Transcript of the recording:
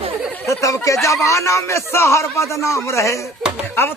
तो तब के जमाना में शहर बदनाम रहे। अब।